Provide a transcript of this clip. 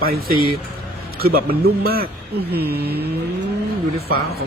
ปลาอินทรี คือแบบมันนุ่มมาก อือหืออยู่ในฝาของ